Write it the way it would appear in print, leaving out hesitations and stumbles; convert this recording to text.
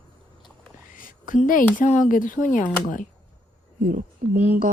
근데 이상하게도 손이 안 가요. 이렇게 뭔가.